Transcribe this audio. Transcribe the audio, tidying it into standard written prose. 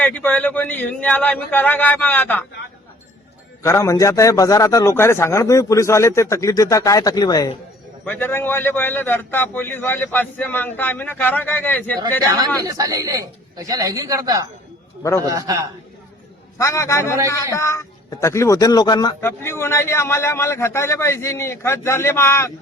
बैल कोणी घेऊन नाही आला, आम्ही करा काय मग आता? करा म्हणजे आता हे बाजार आता लोकांना सांगा ना तुम्ही, पोलीसवाले ते तकलीफ देता, काय तकलीफ आहे? बजरंगवाले बैल धरता, पोलीसवाले 500 मागता, आम्ही ना करा काय काय शेतकऱ्यांना? कशाला हॅगिंग करता? बरोबर. सांगा काय करणार आता? तकलीफ होते ना लोकांना. तकलीफ होणारी आम्हाला, आम्हाला खताले पैसे नाही, खत झाले महाग.